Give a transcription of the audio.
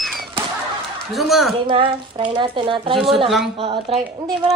Gusto mo na? Game ha. Try natin ha. Try muna. Isushoot lang? Oo, try. Hindi, wala.